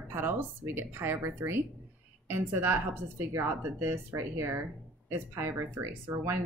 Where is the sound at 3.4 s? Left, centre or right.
Right.